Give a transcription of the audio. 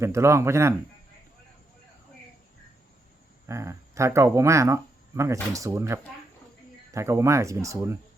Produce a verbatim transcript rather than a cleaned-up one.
เป็นตัวรองเพราะฉะนั้น อ่าถ้าเก่าบ่มาเนาะมันก็จะเป็นศูนย์ครับ ถ้าเก่าบ่มาก็จะเป็นศูนย์